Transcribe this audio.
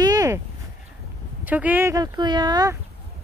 저기 갈 거야.